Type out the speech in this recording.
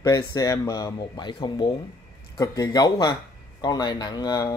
PCM 1704, cực kỳ gấu ha. Con này nặng.